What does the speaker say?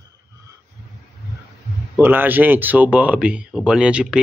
Olá, gente, sou o Bob, o Bolinha de P.